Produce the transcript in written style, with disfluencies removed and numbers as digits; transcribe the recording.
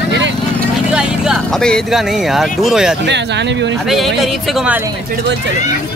ईदगाह, ईदगाह। अबे ईदगाह नहीं यार, दूर हो जाती है। अबे अजानें भी होनी शुरू हो गई। अबे यही करीब से घुमा लेंगे, फिर बोल चलो।